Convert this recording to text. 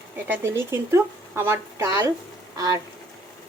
এটা দিলেই কিন্তু আমার ডাল আর।